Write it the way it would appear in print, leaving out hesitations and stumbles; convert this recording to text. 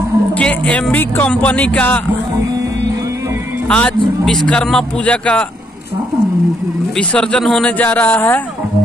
के MB company का आज विश्वकर्मा पूजा का विसर्जन होने जा रहा है।